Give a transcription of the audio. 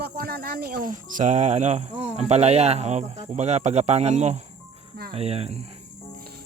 Ako na ani oh. Sa ano, Oh, ampalaya. Oh, kumbaga pagapangan mo. Na. Ayan.